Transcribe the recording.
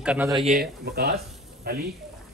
करना ज़रा ये वकास अली।